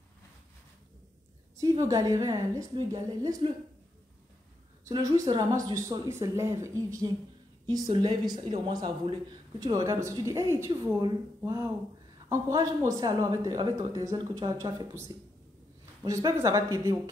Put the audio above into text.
S'il veut galérer, hein, laisse-le galérer, laisse-le. C'est le jour où il se ramasse du sol, il se lève, il vient. Il se lève, il commence à voler. Que tu le regardes aussi, tu dis, hey, tu voles. Waouh. Encourage-moi aussi alors avec tes ailes que tu as fait pousser. Bon, j'espère que ça va t'aider, ok?